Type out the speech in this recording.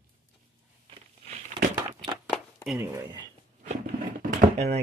Anyway, and I